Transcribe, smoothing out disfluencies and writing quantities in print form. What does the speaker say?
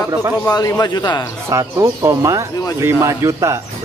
Berapa? 1,5 juta. 1,5 juta.